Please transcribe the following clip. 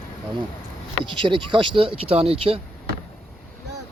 Tamam. 2 kere 2 kaçtı? 2 tane 2.